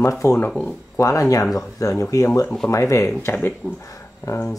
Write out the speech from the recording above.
Smartphone nó cũng quá là nhàm rồi, giờ nhiều khi em mượn một con máy về cũng chả biết.